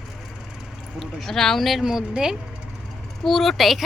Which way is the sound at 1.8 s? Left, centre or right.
Centre.